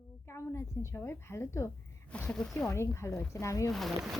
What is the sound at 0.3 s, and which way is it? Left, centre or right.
A woman's voice, left.